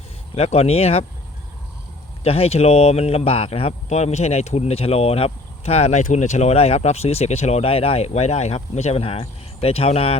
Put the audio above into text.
แล้วก่อนนี้นะครับ จะให้ชะลอมันลำบากนะครับ เพราะไม่ใช่นายทุนในชะลอนะครับ ถ้านายทุนเนี่ยชะลอได้ครับ รับซื้อเสร็จก็ชะลอได้ไว้ได้ครับ ไม่ใช่ปัญหา แต่ชาวนา